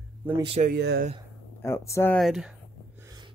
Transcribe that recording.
Let me show you outside.